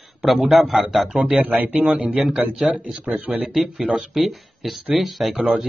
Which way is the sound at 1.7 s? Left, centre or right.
Right.